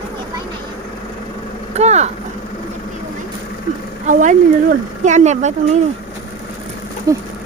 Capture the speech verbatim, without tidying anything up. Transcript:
เก็บไว้ไหนอะ ก็ มันจะปลิวไหม เอาไว้นี่นะรุ่นนี่อันเหน็บไว้ตรงนี้นี่